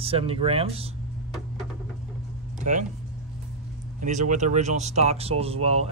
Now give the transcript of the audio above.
70 grams. Okay. And these are with the original stock soles as well.